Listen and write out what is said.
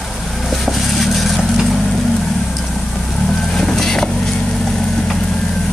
(no speech)